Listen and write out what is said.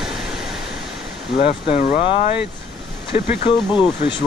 Left and right. Typical bluefish.